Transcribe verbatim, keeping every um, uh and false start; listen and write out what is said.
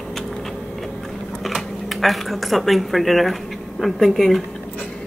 I've cooked something for dinner. I'm thinking.